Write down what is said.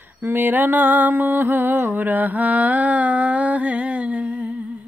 मेरा नाम हो रहा है।